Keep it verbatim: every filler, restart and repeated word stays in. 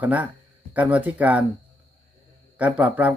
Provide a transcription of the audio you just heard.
คณะกรรมาธิการ การปราบปราม